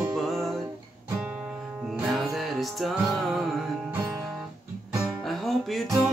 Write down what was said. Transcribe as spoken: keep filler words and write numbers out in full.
But now that it's done, I hope you don't.